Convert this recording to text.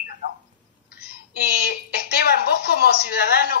¿No? Y Esteban, vos como ciudadano,